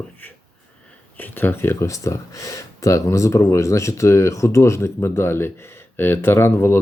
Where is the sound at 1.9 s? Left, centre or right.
Left.